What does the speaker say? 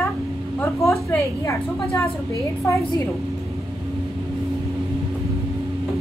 और कॉस्ट रहेगी 850 रुपये, 850।